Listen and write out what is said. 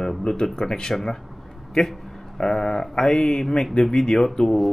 Bluetooth connection lah. Okay, I make the video to